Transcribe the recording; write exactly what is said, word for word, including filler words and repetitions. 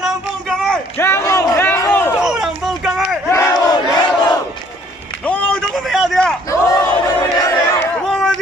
လှန်ပုန်ကန်မယ် ရန်ကုန်ရန်ကုန် တော်လှန်ပုန်ကန်မယ် ရန်ကုန်ရန်ကုန် လုံးလုံးတော့မရသေး လုံးလုံးတော့မရသေး။